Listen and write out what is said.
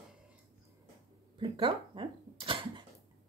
Plus qu'un, hein.